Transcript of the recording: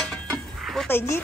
Cô tẩy nhíp.